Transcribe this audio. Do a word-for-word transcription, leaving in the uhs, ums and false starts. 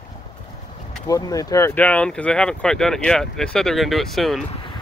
When they tear it down, because they haven't quite done it yet. They said they were gonna do it soon.